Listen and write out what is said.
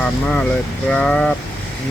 านมากเลยครับ